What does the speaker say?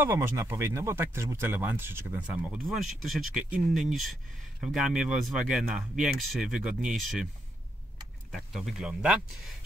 Można powiedzieć, no bo tak też był celowany troszeczkę ten samochód. Włącznik troszeczkę inny niż w gamie Volkswagena, większy, wygodniejszy. Tak to wygląda.